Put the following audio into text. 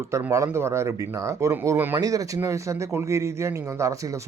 ஒருத்தர் வளர்ந்து வர்றாரு அப்படின்னா, ஒரு ஒரு மனிதரை சின்ன வயசுலேருந்தே கொள்கை ரீதியாக நீங்கள் வந்து அரசியலில்.